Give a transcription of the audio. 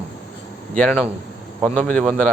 జననం 1900.